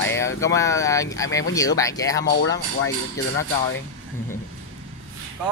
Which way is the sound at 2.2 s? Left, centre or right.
Left.